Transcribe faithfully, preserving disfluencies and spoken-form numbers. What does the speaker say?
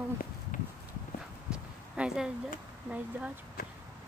Nice, nice dodge.